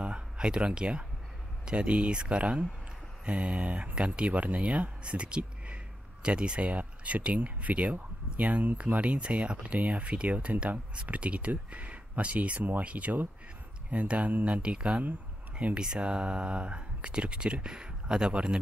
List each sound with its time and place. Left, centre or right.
0.0 s speech: centre